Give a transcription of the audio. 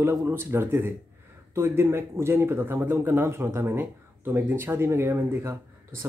लोग उनसे डरते थे। तो एक दिन मुझे नहीं पता था, मतलब उनका नाम सुना था मैंने, तो मैं एक दिन शादी में गया, मैंने देखा तो सब।